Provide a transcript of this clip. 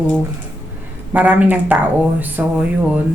Marami ng tao. So, yun.